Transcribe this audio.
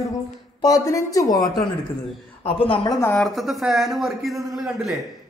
15 വാട്ടാണ് എടുക്കുന്നത്. അപ്പൊ നമ്മളെ നേരത്തെ ഫാന് വർക്ക് ചെയ്യുന്നത് നിങ്ങൾ കണ്ടില്ലേ?